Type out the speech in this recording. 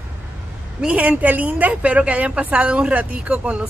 Mi gente linda, espero que hayan pasado un ratico con nosotros.